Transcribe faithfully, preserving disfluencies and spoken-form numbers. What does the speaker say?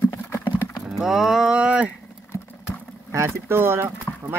โอ้ย ห้าสิบตัวเนาะประมาณ